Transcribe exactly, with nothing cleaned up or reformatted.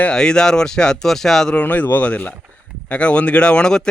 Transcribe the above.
ಐದಾರು ವರ್ಷ, ಹತ್ತು ವರ್ಷ ಆದ್ರೂ ಇದು ಹೋಗೋದಿಲ್ಲ. ಯಾಕಂದ್ರೆ ಒಂದು ಗಿಡ ಒಣಗುತ್ತೆ.